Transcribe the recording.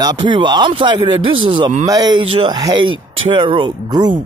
Now, people, I'm thinking that this is a major hate terror group.